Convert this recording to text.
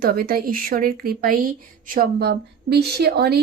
তবে তা ঈশ্বরের কৃপাই সম্ভব। বিশ্বে অনেক।